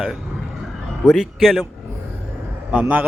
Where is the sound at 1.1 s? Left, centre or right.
Centre.